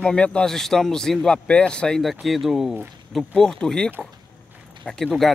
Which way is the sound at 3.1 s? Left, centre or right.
Centre.